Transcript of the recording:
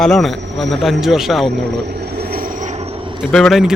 കാലമാണ് വന്നിട്ട് 5 വർഷം ആവുന്നുള്ളൂ. ഇപ്പോൾ ഇവിടെ എനിക്ക്.